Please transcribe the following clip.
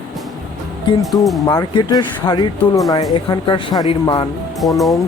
কিন্তু মার্কেটের শাড়ির তুলনায় এখানকার শাড়ির মান কোনো।